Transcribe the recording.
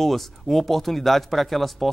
Uma oportunidade para que elas possam